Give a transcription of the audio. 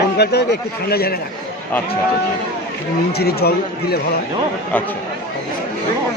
গরমকালটা একটু ঠান্ডা জায়গায় রাখতে। আচ্ছা আচ্ছা আচ্ছা। একটু নুন চিনি জল দিলে ভালো হয়। আচ্ছা।